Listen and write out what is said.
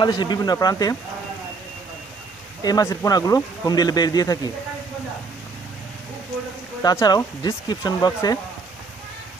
বাংলাদেশের বিভিন্ন প্রান্তে এই মাছের পোনাগুলো হোম ডেলিভারি দিয়ে থাকি। তাছাড়াও ডিসক্রিপশন বক্সে।